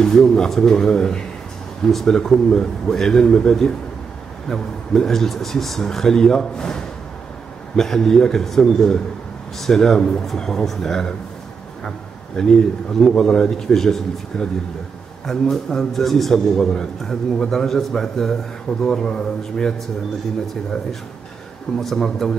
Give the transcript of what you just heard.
اليوم نعتبرها بالنسبة لكم وإعلان مبادئ من أجل تأسيس خلية محلية كتهتم بالسلام ووقف الحروب في العالم. نعم. يعني هذه المبادرة هذه كيفاش جات الفكرة ديال تأسيس هذه المبادرة هذه؟ هذه المبادرة جات بعد حضور جمعية مدينة العائش في المؤتمر الدولي.